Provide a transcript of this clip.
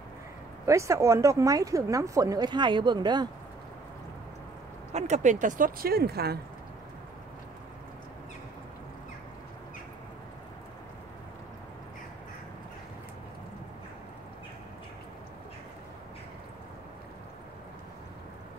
เอ้ย สะออนดอกไม้ถืกน้ำฝน เอ้ย ถ่ายให้เบิ่งเด้อ มันก็เป็นตาสดชื่นค่ะ